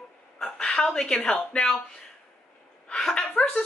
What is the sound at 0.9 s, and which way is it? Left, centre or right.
Speech, centre.